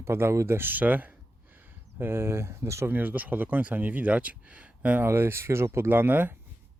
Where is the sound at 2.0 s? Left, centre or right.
Right.